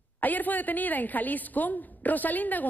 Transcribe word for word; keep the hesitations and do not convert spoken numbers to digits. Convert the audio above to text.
Ayer fue detenida en Jalisco Rosalinda.